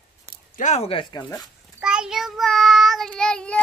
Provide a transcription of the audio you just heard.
क्या होगा इसके अंदर?